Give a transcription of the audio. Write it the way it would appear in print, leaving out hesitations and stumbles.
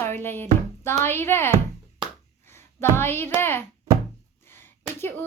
Söyleyelim. Daire. Daire. 2 U.